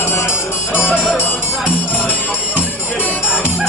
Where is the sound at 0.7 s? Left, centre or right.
Centre.